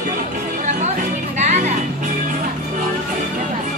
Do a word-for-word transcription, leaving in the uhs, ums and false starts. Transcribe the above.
Kurang orang ini nggak ada.